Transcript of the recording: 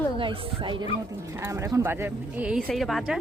Guys, সাইডের নদী। আর আমরা এখন বাজার, এই সাইডে বাজার।